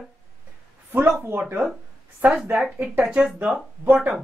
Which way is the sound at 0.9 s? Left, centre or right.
Right.